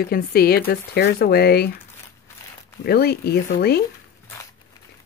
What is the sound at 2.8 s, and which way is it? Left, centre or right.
Speech, left.